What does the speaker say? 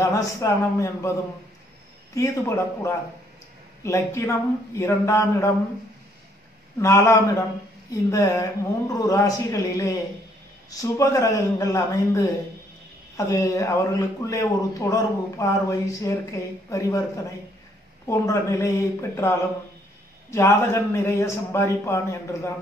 தனஸ்தானம் என்பதும் தீதுபடக்கூடாது. லக்கினம், இரண்டாம் இடம், நாலாம் இடம் இந்த மூன்று ராசிகளிலே சுபகிரகங்கள் அமைந்து அது அவர்களுக்குள்ளே ஒரு தொடர்பு, பார்வை, சேர்க்கை, பரிவர்த்தனை போன்ற நிலையை பெற்றாலும் ஜாதகன் நிறைய சம்பாதிப்பான் என்றுதான்.